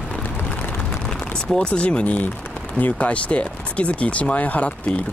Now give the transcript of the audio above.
スポーツジムに入会して月々1万円払っている。